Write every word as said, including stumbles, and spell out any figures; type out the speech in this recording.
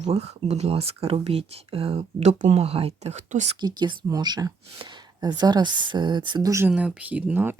Будь ласка, робіть, е, допомагайте, хто скільки зможе. Зараз е, це дуже необхідно.